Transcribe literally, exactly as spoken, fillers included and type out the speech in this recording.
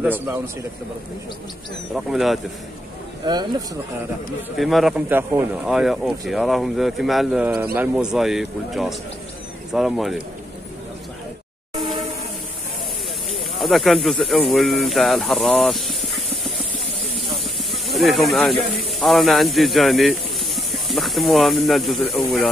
سبعة ونص إذا كتب ربي. رقم الهاتف؟ آه نفس الرقم. كيما الرقم تاع خونا. آه يا OK، راهم كيما مع مع الموزايك والجاس. السلام عليكم. هذا كان الجزء الأول تاع الحراش. ريحوا معانا، رانا عندي جاني نختموها منا الجزء الأول.